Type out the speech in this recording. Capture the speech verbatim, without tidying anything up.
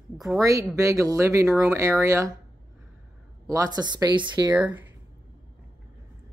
Great big living room area. Lots of space here.